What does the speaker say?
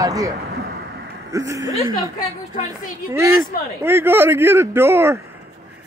Idea. Well, this nutcracker's trying to save you gas money. We gonna get a door.